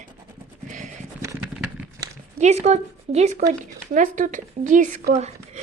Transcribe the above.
Диско, диско, у нас тут диско.